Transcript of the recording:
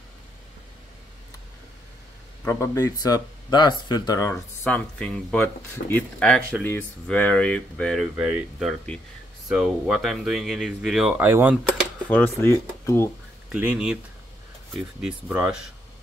Probably it's a dust filter or something, but it actually is very, very, very dirty. So what I'm doing in this video, I want firstly to clean it with this brush.